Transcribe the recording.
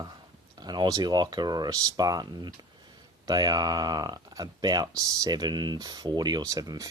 an Aussie locker or a Spartan, they are about $740 or $750.